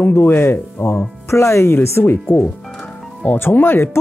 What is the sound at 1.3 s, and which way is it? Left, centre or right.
Speech, left.